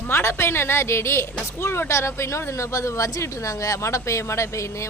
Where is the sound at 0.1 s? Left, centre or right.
Left.